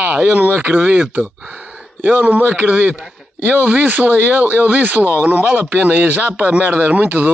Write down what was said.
Eu não acredito. Eu não me acredito. Eu disse-lhe a ele, eu disse logo, não vale a pena ir já para merdas muito duras.